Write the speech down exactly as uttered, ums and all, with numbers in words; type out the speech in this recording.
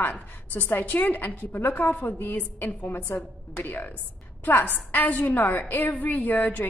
So stay tuned and keep a lookout for these informative videos. Plus, as you know, every year during